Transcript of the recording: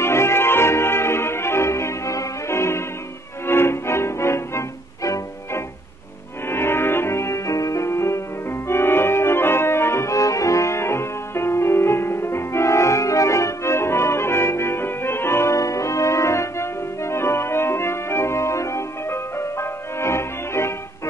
(no speech)